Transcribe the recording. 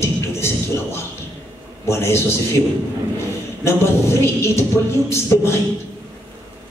To the secular world. Bwana Yesu asifiwe. Number three, it pollutes the mind.